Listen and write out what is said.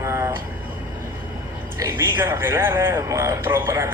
Kaibigan, kakilala, mga tropa natin.